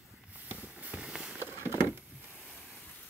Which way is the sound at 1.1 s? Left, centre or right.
Centre.